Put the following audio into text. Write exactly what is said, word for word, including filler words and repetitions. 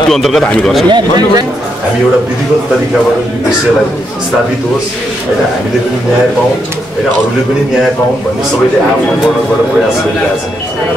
त्यो अन्तर्गत हामी गर्छौँ। हामी एउटा विधिवत तरिकाबाट यो विषयलाई स्थापित होस्, होइन, हामीले पनि न्याय पाऊँ, होइन, अरूले पनि न्याय पाऊँ भन्ने सबैले आफ्नो कर्नरबाट प्रयास गरिरहेछन्।